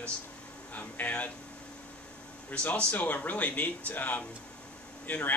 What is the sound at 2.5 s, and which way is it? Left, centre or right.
Speech, left.